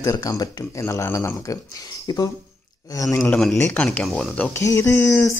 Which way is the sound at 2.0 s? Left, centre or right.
Left.